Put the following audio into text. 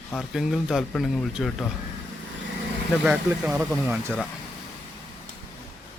ആർക്കെങ്കിലും താല്പര്യം ഉണ്ടെങ്കിൽ വിളിച്ചു കേട്ടോ. എന്റെ ബാക്കിൽ കിണറൊക്കെ ഒന്ന് കാണിച്ചു തരാം.